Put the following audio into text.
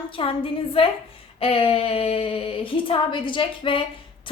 Kendinize hitap edecek ve